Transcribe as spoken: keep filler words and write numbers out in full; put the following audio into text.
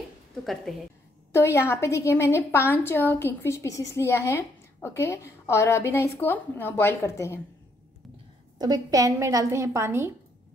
तो करते हैं। तो यहाँ पे देखिए मैंने पांच किंगफिश पीसेस लिया है, ओके। और अभी ना इसको बॉईल करते हैं। तो अब एक पैन में डालते हैं पानी।